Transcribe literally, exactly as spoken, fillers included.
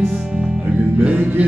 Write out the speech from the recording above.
I can make it.